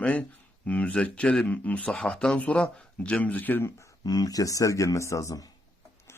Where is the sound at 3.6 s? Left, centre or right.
Left.